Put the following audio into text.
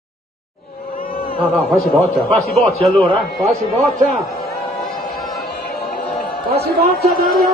No, no, qua si boccia. Qua si boccia allora? Qua si boccia! Qua si boccia, Dario!